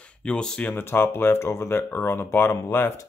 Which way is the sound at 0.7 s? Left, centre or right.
Left.